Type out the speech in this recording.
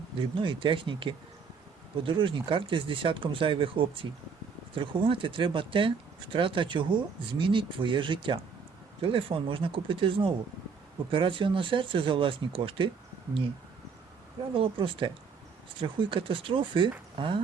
дрібної техніки, подорожні карти з десятком зайвих опцій. Страхувати треба те, втрата чого змінить твоє життя. Телефон можна купити знову. Операцію на серце за власні кошти – ні. Правило просте. Страхуй катастрофи, а